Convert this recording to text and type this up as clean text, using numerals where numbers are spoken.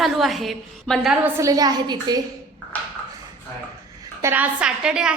चालू आहे. मंदार बसलेले आहेत इथे. तर आज सॅटर्डे आहे.